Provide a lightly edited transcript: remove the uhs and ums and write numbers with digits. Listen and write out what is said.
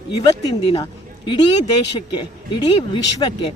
ಇವತ್ತಿನ ದಿನ ಇಡೀ ದೇಶಕ್ಕೆ, ಇಡೀ ವಿಶ್ವಕ್ಕೆ.